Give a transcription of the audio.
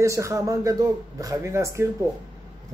יש לך אמן גדול, וחייבים להזכיר פה.